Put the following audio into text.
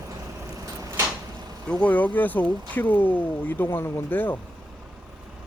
요거 여기에서 5km 이동하는 건데요.